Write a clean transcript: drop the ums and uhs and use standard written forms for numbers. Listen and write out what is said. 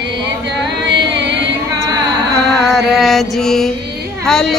जी। हल।